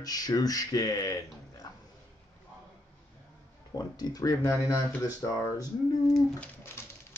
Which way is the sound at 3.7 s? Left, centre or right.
Left.